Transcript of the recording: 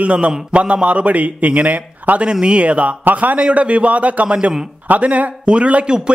നിന്നും വന്ന മറുപടി ഇങ്ങനെ: അതിന് നീ ഏതാ? അഹാനയുടെ വിവാദ കമന്റും അതിന് ഉരുളയ്ക്ക് ഉപ്പ്.